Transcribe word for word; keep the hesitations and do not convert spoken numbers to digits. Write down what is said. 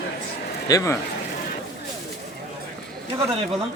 Değil mi? Ne kadar yapalım?